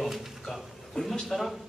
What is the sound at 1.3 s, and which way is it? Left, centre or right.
Speech, centre.